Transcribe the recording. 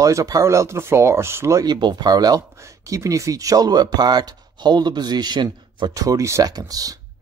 Thighs are parallel to the floor or slightly above parallel. Keeping your feet shoulder width apart, hold the position for 30 seconds.